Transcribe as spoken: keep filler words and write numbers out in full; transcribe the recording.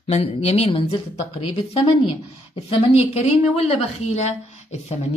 من يمين منزلة التقريب الثمانية. الثمانية كريمة ولا بخيلة؟ الثمانية.